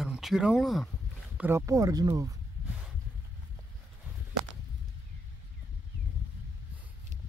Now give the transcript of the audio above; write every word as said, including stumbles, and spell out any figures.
Um tirão lá. Pirapora de novo.